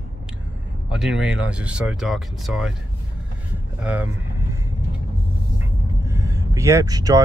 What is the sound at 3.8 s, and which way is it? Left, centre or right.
Speech, centre.